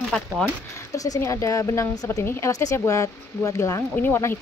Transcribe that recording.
4 pon. Terus di sini ada benang seperti ini, elastis ya buat gelang. Ini warna hitam.